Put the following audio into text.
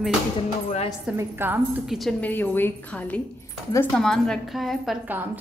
मेरे किचन में हो रहा है इस समय काम, तो किचन मेरी हो गई खाली, मतलब सामान रखा है पर काम।